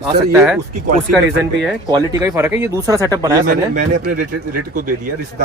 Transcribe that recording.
आ सकता है, उसका रीजन भी है, क्वालिटी का ही फर्क है। ये दूसरा सेटअप बनाया मैंने अपने रेट को दे दिया, रिश्तेदार।